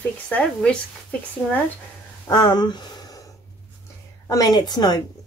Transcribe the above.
Fix that, risk fixing that. I mean, it's no